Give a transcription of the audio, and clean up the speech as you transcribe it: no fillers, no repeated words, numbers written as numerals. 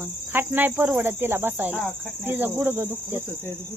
खाट नाही परवडत तिला बसायला. हा, खाट नाही. तिचं गुडघं दुखते. दुखतंय.